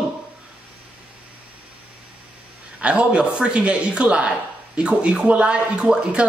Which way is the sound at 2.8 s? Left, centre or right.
Right.